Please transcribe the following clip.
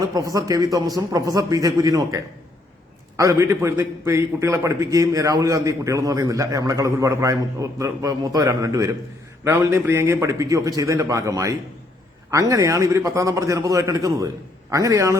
Professor KV തോമസും professor PJ കുര്യനും ഒക്കെ. അവർ വീട്ടിൽ പോയിരുന്ന് ഈ കുട്ടികളെ പഠിപ്പിക്കുകയും, രാഹുൽ ഗാന്ധി കുട്ടികളെന്ന് പറയുന്നില്ല, നമ്മളെക്കാൾ ഒരുപാട് പ്രായം മൂത്തവരാണ് രണ്ടുപേരും, രാഹുലിനെയും പ്രിയങ്കയും പഠിപ്പിക്കുകയും ഒക്കെ ചെയ്തതിന്റെ ഭാഗമായി അങ്ങനെയാണ് ഇവർ 10-ാം നമ്പർ ജനപദമായിട്ട് എടുക്കുന്നത്. അങ്ങനെയാണ്.